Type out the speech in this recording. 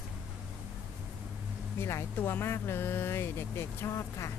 มีหลายตัวมากเลย เด็กๆชอบค่ะ